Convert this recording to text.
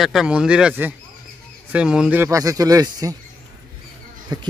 একটা মন্দির আছে, সেই মন্দিরের পাশে চলে এসেছি। কি